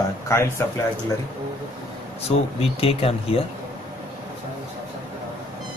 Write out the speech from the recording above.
Coil supply auxiliary. So we take on here.